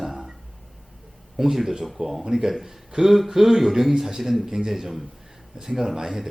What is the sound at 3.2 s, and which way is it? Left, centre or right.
Speech, centre.